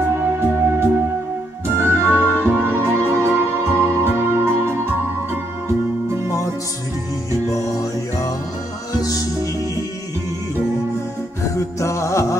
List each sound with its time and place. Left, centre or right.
0.1 s music: right
9.0 s music: left
11.4 s music: left